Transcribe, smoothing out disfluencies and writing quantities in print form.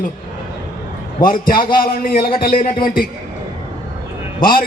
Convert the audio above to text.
వారి త్యాగాలన్నీ ఎలగటలేనటువంటి వారి.